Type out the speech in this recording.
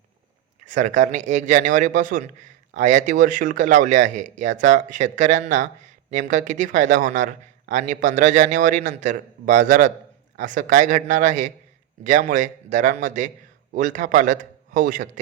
सरकारने 1 जानेवारीपासून आयातीवर शुल्क लावले आहे. याचा शेतकऱ्यांना नेमका किती फायदा होणार आणि 15 जानेवारीनंतर बाजारात असं काय घडणार आहे ज्यामुळे दरांमध्ये उलथापालथ होऊ शकते?